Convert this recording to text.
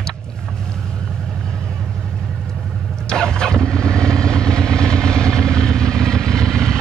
(no speech)